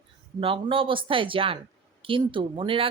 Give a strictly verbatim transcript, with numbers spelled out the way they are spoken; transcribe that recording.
নগ্ন অবস্থায় যান, কিন্তু মনে রাখ।